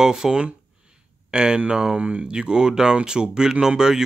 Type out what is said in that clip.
Phone, and you go down to build number. You